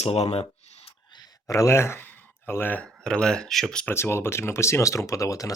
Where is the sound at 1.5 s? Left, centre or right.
Left.